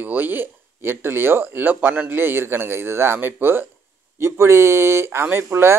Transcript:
போய் 8லேயோ இல்லை 12லேயோ இருக்கணுங்க. இதுதான் அமைப்பு. இப்படி அமைப்பில்.